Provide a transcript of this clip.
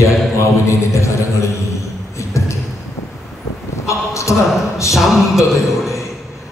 ആത്മാവിനെ നിന്റെ കരങ്ങളിൽ ഏൽപ്പിക്കും. അത്ര ശാന്തതയോടെ.